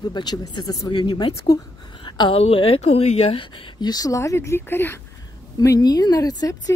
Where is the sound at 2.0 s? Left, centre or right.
Left.